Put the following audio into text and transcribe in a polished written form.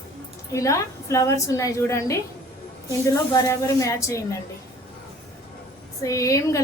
ఇలా ఫ్లవర్స్ ఉన్నాయి చూడండి. ఇందులో బరాబర్ మ్యాచ్ అయిందండి, సేమ్.